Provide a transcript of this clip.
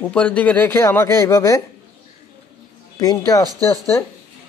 উপরের দিকে রেখে আমাকে এইভাবে পিনটা আস্তে আস্তে।